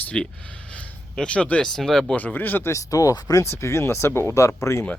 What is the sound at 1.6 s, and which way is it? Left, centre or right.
Speech, centre.